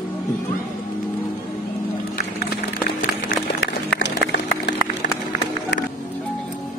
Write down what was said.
Gitu.